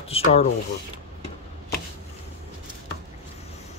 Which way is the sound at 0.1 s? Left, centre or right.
Left.